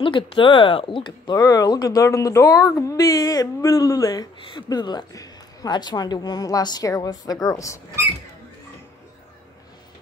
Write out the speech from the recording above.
Look at that. Look at that. Look at that in the dark. I just want to do one last scare with the girls.